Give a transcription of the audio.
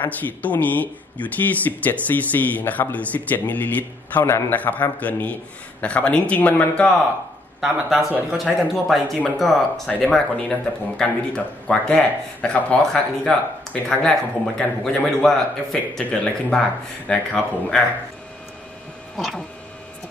การฉีดตู้นี้อยู่ที่ 17 cc นะครับหรือ 17 มิลลิลิตรเท่านั้นนะครับห้ามเกินนี้นะครับอันนี้จริงๆมันก็ตามอัตราส่วนที่เขาใช้กันทั่วไปจริงๆมันก็ใส่ได้มากกว่านี้นะแต่ผมกันไว้ดีกว่าแก้นะครับเพราะครั้งนี้ก็เป็นครั้งแรกของผมเหมือนกันผมก็ยังไม่รู้ว่าเอฟเฟกต์จะเกิดอะไรขึ้นบ้างนะครับผมอ่ะ